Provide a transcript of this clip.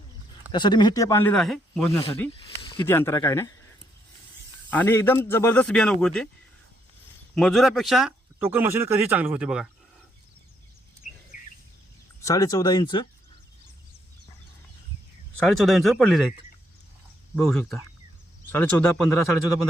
त्यासाठी मी हे टेप आणलेलं आहे मोजण्यासाठी, किती अंतर आहे काय नाही. आणि एकदम जबरदस्त बियाणं उगवते. मजुरापेक्षा टोकन मशीन कधीही चांगलं होते. बघा, 14.5 इंच, 14.5 इंचवर पडलेले आहेत, बघू शकता. 14.5, 15, 14.5, 15.